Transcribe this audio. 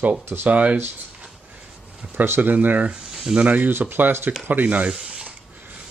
Felt to size. I press it in there, and then I use a plastic putty knife.